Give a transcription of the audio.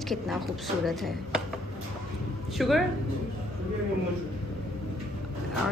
कितना खूबसूरत है। शुगर। और।